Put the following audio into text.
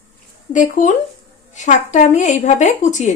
দেখুন, শাকটা আমি এইভাবে কুচিয়ে।